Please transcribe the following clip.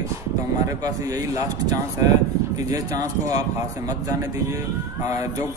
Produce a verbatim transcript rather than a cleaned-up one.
तो हमारे पास यही लास्ट चांस है कि ये चांस को आप हाथ से मत जाने दीजिए। जो।